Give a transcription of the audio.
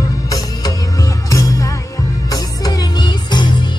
बे मिथिंगाया इसोरनि सोरजि।